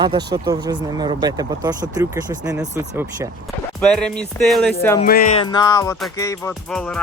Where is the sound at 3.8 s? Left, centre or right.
Centre.